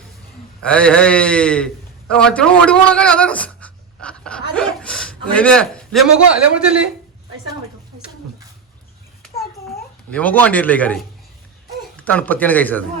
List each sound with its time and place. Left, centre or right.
0.6 s a man's voice: centre
10.1 s a man's voice: centre